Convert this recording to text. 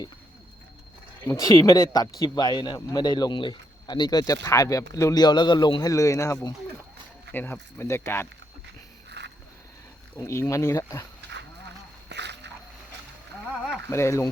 บางทีไม่ได้ตัดคลิปไว้นะไม่ได้ลงเลย อันนี้ก็จะถ่ายแบบเรียวๆแล้วก็ลงให้เลยนะครับผม นี่นะครับบรรยากาศ องอิงมานี่แล้ว ไม่ได้ลง